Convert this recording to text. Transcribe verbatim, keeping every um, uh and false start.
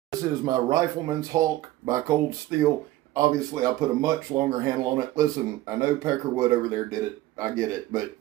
This is my Rifleman's Hawk by Cold Steel. Obviously, I put a much longer handle on it. Listen, I know Peckerwood over there did it. I get it. But